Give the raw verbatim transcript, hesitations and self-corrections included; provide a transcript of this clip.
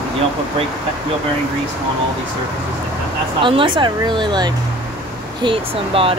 You don't put brake wheel bearing grease on all these surfaces. That's not Unless I really like hate somebody.